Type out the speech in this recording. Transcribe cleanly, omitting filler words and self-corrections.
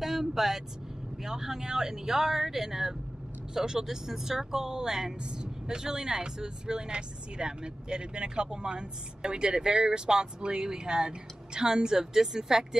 Them, but we all hung out in the yard in a social distance circle, and it was really nice. It was really nice to see them. It had been a couple months, and we did it very responsibly. We had tons of disinfectant.